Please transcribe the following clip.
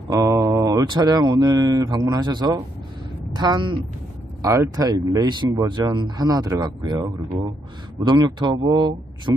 이 차량 오늘 방문하셔서 탄 R타입 레이싱 버전 하나 들어갔고요. 그리고 무동력 터보.